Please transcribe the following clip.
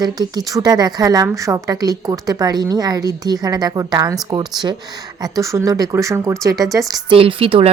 কিছুটা দেখালাম, সবটা ক্লিক করতে পারিনি। আর ঋদ্ধি এখানে দেখো ডান্স করছে, এত সুন্দর ডেকোরেশন করছে, এটা জাস্ট সেলফি তোলার।